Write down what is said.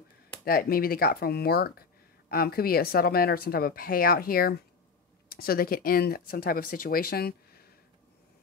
that maybe they got from work. Could be a settlement or some type of payout here, so they could end some type of situation.